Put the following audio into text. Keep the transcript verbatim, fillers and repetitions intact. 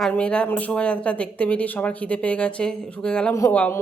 আর মেয়েরা আমরা শোভাযাত্রা দেখতে বেরিয়ে সবার খিদে পেয়ে গেছে, ঢুকে গেলাম। ও।